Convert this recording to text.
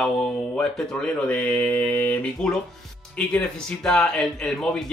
O es petrolero de mi culo y que necesita el móvil.